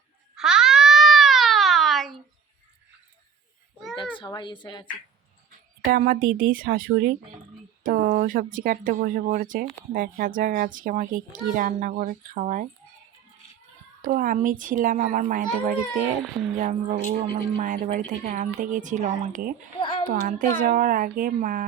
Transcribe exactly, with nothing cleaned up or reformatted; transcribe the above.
High, ওই দেখ সবাই এসে গেছে। এটা আমার দিদি শাশুড়ি, তো সবজি কাটতে বসে পড়েছে। দেখা যাক আজকে আমাকে কি রান্না করে খাওয়ায়। তো আমি ছিলাম আমার মায়েদের বাড়িতে, জামাইবাবু আমার মায়েদের বাড়ি থেকে আনতে গেছিলো আমাকে। তো আনতে যাওয়ার আগে মা।